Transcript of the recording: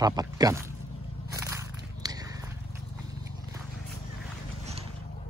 Rapatkan.